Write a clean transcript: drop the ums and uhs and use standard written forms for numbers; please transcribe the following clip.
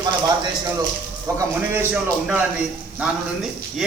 మన భారతదేశంలో ఒక మునివేషంలో ఉండాలని నానుడుంది.